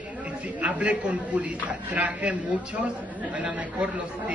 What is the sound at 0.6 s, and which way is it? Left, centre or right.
A man's voice, right.